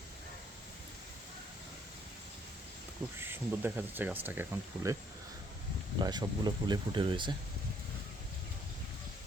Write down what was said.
খুব সুন্দর দেখা যাচ্ছে গাছটাকে এখন ফুলে, প্রায় সবগুলো ফুলে ফুটে রয়েছে।